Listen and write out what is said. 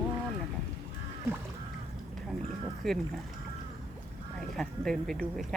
นนะคะ ทางนี้ก็ขึ้นค่ะ ไปค่ะ เดินไปดูใก